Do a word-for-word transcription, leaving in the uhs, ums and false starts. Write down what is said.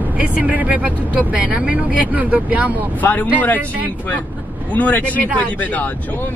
E sembrerebbe va tutto bene, a meno che non dobbiamo fare un'ora e cinque, un'ora e cinque di pedaggio.